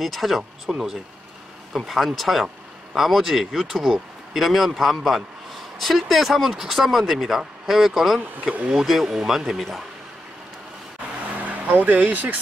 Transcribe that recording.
차죠. 손 놓으세요. 그럼 반 차요. 나머지 유튜브 이러면 반반. 7대3은 국산만 됩니다. 해외 거는 이렇게 5대5만 됩니다. 아우디 A6.